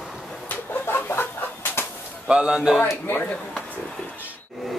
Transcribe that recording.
Bye, London. All right, Meredith.